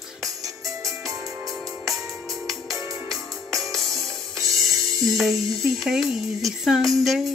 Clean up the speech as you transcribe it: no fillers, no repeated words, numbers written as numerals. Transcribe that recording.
Lazy, hazy Sunday.